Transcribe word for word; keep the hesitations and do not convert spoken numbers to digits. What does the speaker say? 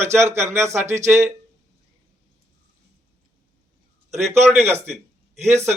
प्रचार करण्यासाठीचे रेकॉर्डिंग असतील, हे सगळं.